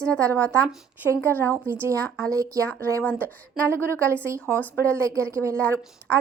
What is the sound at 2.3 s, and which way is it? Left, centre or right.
Speech, right.